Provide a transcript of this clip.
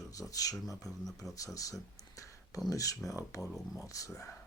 Zatrzyma pewne procesy. Pomyślmy o polu mocy.